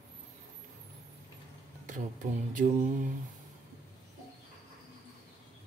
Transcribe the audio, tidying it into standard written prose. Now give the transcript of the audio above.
Teropong zoom.